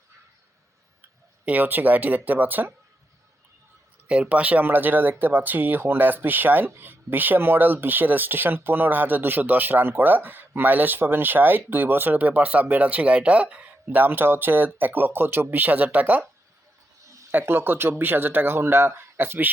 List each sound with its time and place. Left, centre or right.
1.5 s speech: right
4.1 s speech: centre
17.3 s speech: right